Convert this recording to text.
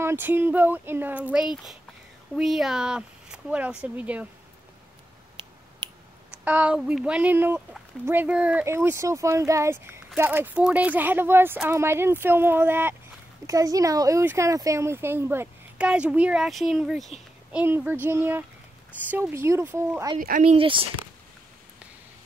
Pontoon boat in the lake. We, what else did we do? We went in the river. It was so fun, guys. Got like 4 days ahead of us. I didn't film all that because, you know, it was kind of a family thing. But, guys, we are actually in Virginia. It's so beautiful. I mean, just...